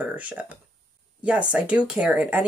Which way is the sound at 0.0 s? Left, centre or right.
Centre.